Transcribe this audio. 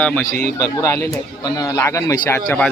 म्हशी भरपूर आलेल्या आहेत, पण लागण म्हशी आजच्या बाजार.